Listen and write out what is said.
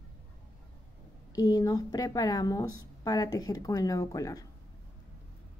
Y nos preparamos para tejer con el nuevo color.